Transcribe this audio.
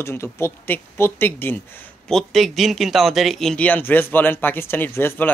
পর্যন্ত প্রত্যেক দিন কিন্তু আমাদের ইন্ডিয়ান ড্রেস বলেন, পাকিস্তানি ড্রেস বলেন।